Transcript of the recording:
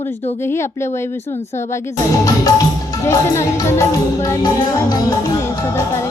पुरुष दोघेही आपले वय विसरून सहभागी झाले होते. ज्येष्ठ नागरिकांना विरंगुळा मिळावा या हेतूने सदर.